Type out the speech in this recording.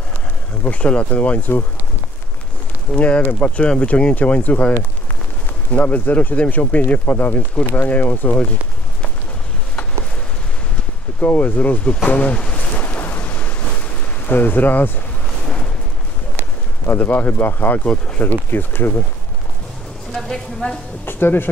Bo szczela ten łańcuch. Nie wiem, patrzyłem wyciągnięcie łańcucha, nawet 0,75 nie wpada, więc kurwa ja nie wiem, o co chodzi. To koło jest rozdupcone. To jest raz. A dwa, chyba hak od przerzutki jest krzywy. Dzień dobry, jaki numer? 4.